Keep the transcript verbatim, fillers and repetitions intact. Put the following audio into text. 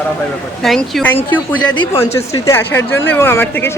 Thank you, thank you পূজাদি, পঞ্চশ্রীতে আসার জন্য এবং আমার থেকে।